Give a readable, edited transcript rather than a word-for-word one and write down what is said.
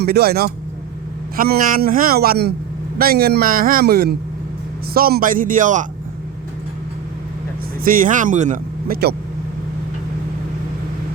ไปด้วยเนาะ ทำงาน 5 วันได้เงินมา 50,000ซ่อมไปทีเดียวอ่ะ 4-5 หมื่นอ่ะ ไม่จบ